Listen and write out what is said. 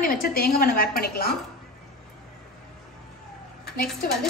வச்ச தேங்காய் நம்ம ஆட் பண்ணிக்கலாம். நெக்ஸ்ட் வந்து